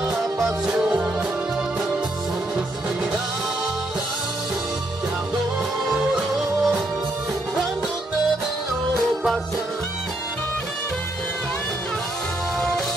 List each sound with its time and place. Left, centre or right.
0.1 s music: centre
6.1 s music: centre
12.5 s music: centre